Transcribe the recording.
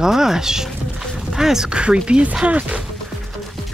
Gosh, that is creepy as heck.